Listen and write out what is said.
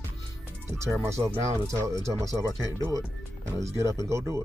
To tear myself down and tell myself I can't do it, and I just get up and go do it.